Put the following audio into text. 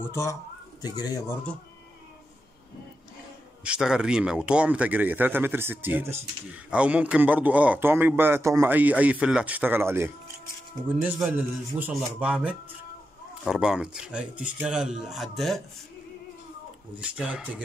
وطعم تجرية برضه. اشتغل ريمه وطعم تجريه 3 متر 60. 3 60. أو ممكن برضو طعم، يبقى طعم اي فله هتشتغل عليه. وبالنسبة للبوصة ال 4 متر. 4 متر. تشتغل حداق وتشتغل تجرية.